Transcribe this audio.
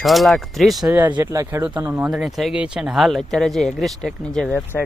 6,30,000 જેટલા ખેડૂતોનું નોંધણી થઈ ગઈ છે અને હાલ અત્યારે જે એગ્રીસ્ટેકની જે વેબસાઇટ.